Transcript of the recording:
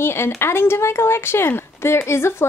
And adding to my collection. There is a